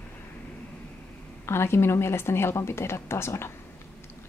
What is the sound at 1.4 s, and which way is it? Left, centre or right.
Speech, left.